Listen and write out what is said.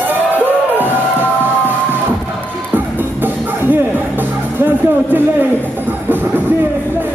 Yeah, let's go, Chile. Chile.